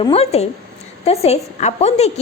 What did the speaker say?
मिळते. तसेच आपण देखील.